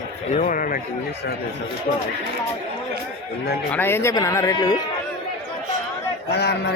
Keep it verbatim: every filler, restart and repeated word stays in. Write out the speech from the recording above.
ఏమో నాకు ఇంగ్లీష్ రాదు, చదువుకోలేదు. ఉందంటే. అన్న, ఏం చెప్పిన అన్న రేట్లు ఇవి? పదహారున్నర.